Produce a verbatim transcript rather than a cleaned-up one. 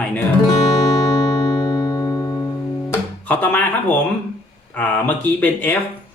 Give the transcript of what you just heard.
Minor คอร์ดต่อมาครับผม เมื่อกี้เป็น F.